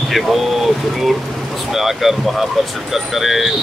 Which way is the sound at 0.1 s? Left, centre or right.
Centre.